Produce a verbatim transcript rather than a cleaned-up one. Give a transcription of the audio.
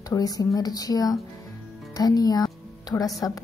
थोड़ी सी मिर्चियाँ, धनिया, थोड़ा सा।